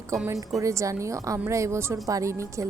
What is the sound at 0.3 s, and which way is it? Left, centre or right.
A woman's voice, right.